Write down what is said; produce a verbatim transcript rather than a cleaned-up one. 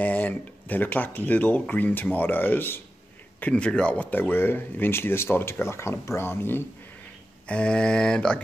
And they look like little green tomatoes. Couldn't figure out what they were. Eventually they started to go like kind of browny. And I